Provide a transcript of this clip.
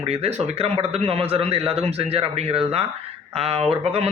முடியுது. ஸோ விக்ரம் படத்துக்கும் கமல் சார் வந்து எல்லாத்துக்கும் செஞ்சார் அப்படிங்கிறது தான். ஒரு பக்கம்.